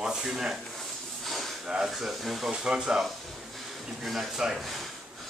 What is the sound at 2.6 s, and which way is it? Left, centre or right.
Speech, centre.